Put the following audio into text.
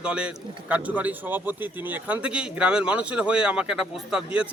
দলের কার্যকারী সভাপতি, তিনি এখান থেকেই গ্রামের মানুষের হয়ে আমাকে একটা প্রস্তাব দিয়েছে।